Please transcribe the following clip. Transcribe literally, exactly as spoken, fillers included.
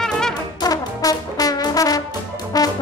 (no speech)